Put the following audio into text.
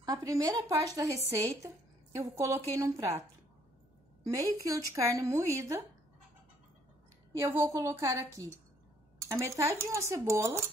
A primeira parte da receita eu coloquei num prato meio quilo de carne moída e eu vou colocar aqui a metade de uma cebola.